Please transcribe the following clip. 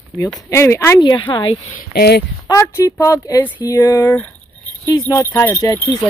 Weird. Anyway, I'm here, hi. Archie Pug is here. He's not tired yet. He's like